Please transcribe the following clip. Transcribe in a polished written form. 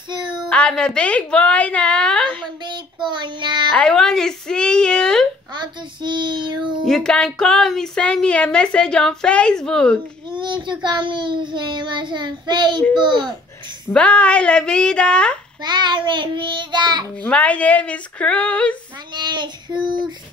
I'm a big boy now. I'm a big boy now. I want to see you. I want to see you. You can call me, send me a message on Facebook. You need to call me and send me on Facebook. Bye, Levita. Bye, Levita. My name is Cruz. My name is Cruz.